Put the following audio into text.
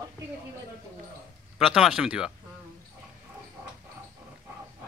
ପ୍ରଥମାଷ୍ଟମୀ ଥିବ।